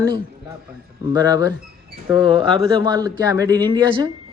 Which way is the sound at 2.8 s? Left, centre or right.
Centre.